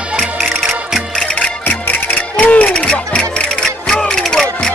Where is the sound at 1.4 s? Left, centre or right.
Left.